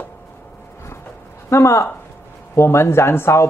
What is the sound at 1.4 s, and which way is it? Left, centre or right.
Speech, left.